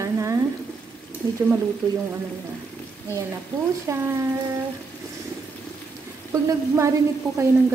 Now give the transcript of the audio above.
Na medyo maluto yung ano niya. Ayan na po siya. Pag nag-marinate po kayo ng